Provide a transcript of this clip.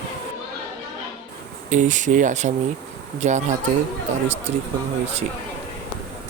এই সেই আসামি যার হাতে তার স্ত্রী খুন হয়েছে।